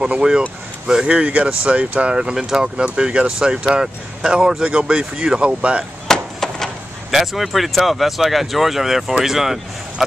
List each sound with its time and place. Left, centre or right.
0.0 s speech: centre
2.1 s speech: centre
6.0 s a sound: centre
7.1 s speech: centre